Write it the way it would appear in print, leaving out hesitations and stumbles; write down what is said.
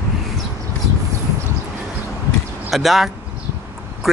A dark.